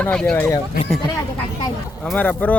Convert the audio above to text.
ન દેવાય એમ. અમારા પર્વ.